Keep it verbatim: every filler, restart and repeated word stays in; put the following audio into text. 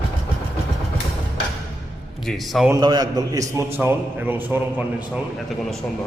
জি, সাউন্ডটাও একদম smooth sound এবং showroom condition sound, এতে কোনো সন্দেহ।